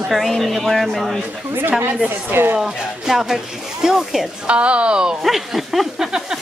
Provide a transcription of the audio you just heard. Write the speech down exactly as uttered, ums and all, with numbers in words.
For Amy Lerman coming to school. Now her school kids. Oh.